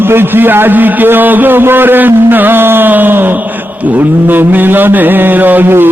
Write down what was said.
সঁপেছি আজকে অগবরেণ্য পূর্ণ মিলনের।